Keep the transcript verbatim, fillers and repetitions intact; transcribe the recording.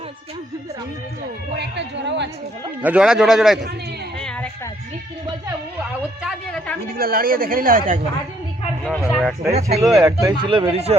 না, জোড়া জোড়া জোড়াই থাকে। হ্যাঁ, আর একটা আছে। লাড়িয়ে দেখে নিলে হয়তো একবার। না না, একটাই ছিল, একটাই ছিল, বেরিয়েছে।